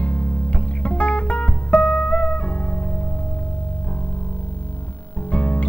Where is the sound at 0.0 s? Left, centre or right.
Left.